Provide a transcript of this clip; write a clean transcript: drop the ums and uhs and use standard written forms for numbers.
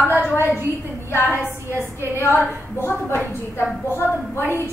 जो है जीत लिया है सीएसके ने और बहुत बड़ी जीत है, बहुत बड़ी।